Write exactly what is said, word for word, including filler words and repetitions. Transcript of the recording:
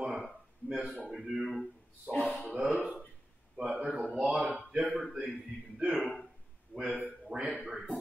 Want to miss what we do with the sauce for those, but there's a lot of different things you can do with ramp grease.